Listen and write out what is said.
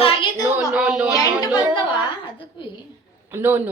No, no, no. ಎಂಟು ಬಂದವ ಅದಕ್ಕೂ. No.